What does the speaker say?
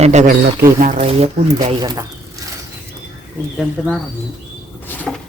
ഇടകളിലൊക്കെ നിറയെ പുല്ലായി കണ്ട, പുല്ലങ്ങട് നിറഞ്ഞു.